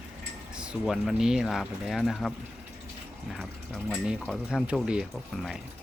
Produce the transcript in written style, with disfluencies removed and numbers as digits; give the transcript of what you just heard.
ส่วนวันนี้ลาไปแล้วนะครับ แล้ววันนี้ขอทุกท่านโชคดีพบกันใหม่